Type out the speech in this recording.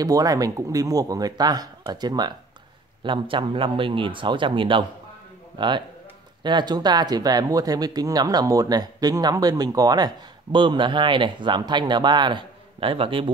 Cái búa này mình cũng đi mua của người ta ở trên mạng, 550.000, 600.000 đồng. Đấy. Thế là chúng ta chỉ về mua thêm cái kính ngắm là một này, kính ngắm bên mình có này, bơm là hai này, giảm thanh là ba này. Đấy, và cái búa.